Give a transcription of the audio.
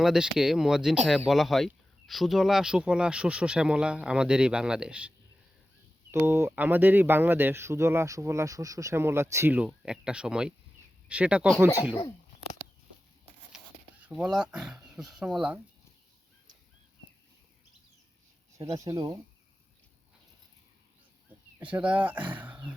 বাংলাদেশকে মুয়াজ্জিন সাহেব বলা হয় সুজলা সুফলা শস্য শ্যামলা আমাদের এই বাংলাদেশ। তো আমাদের এই বাংলাদেশ সুজলা সুফলা শস্য শ্যামলা ছিল একটা সময়, সেটা কখন ছিল? সুফলা শস্য শ্যামলা সেটা ছিল, সেটা।